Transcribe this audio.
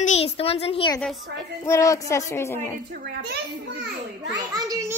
These, the ones in here. There's little accessories in here. To wrap individually. Right underneath.